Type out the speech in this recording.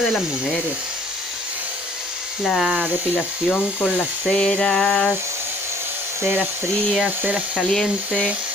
De las mujeres. La depilación con las ceras, ceras frías, ceras calientes.